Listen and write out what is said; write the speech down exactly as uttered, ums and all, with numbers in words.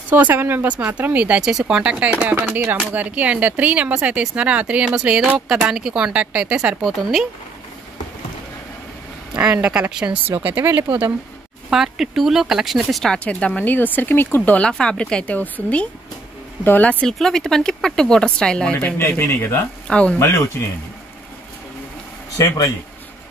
So seven members మాత్రం మీరు దయచేసి కాంటాక్ట్ అయితే అవ్వండి రాము గారికి. And three numbers అయితే ఇస్తున్నారు. ఆ త్రీ నెంబర్స్లో ఏదో ఒక్క దానికి కాంటాక్ట్ అయితే సరిపోతుంది. అండ్ కలెక్షన్స్లోకి అయితే వెళ్ళిపోదాం. పార్ట్ టూలో కలెక్షన్ అయితే స్టార్ట్ చేద్దామండి. ఇది వచ్చరికి మీకు డోలా ఫ్యాబ్రిక్ అయితే వస్తుంది. డోలా సిల్క్లో విత్ మనకి పట్టు బోర్డర్ స్టైల్లో అయితే మొన్న పెట్టినవి ఉంటుంది. అయిపోయినాయి కదా, అవును. మళ్ళీ వచ్చినాయండి. Same price.